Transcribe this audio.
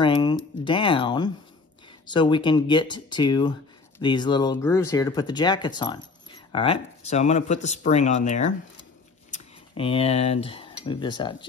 Down so we can get to these little grooves here to put the jackets on. All right, so I'm gonna put the spring on there and move this out.